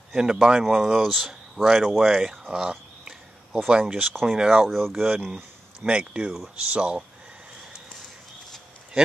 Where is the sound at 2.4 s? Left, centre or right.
Centre.